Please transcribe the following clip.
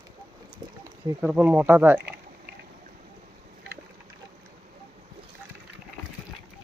खेकड पण मोठाच आहे.